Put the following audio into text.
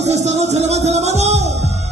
Esta noche, levante la mano.